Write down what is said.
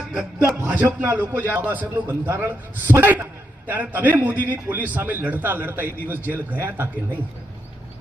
ગદ્દાર ભાજપના લોકો જ્યાં બાબા સાહેબનું બંધારણ સળગાવ્યા, ત્યારે તમે મોદીની પોલીસ સામે લડતા લડતા એ દિવસ જેલ ગયા હતા કે નહીં?